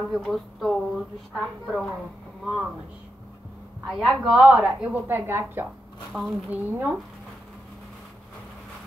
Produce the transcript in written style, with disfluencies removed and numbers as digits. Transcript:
Gostoso, está pronto, manas. Aí agora eu vou pegar aqui, ó, pãozinho.